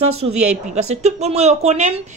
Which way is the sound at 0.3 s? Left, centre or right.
Right.